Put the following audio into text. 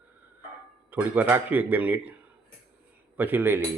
થોડીક વાર રાખશું, 1-2 મિનિટ પછી લઈ લઈએ.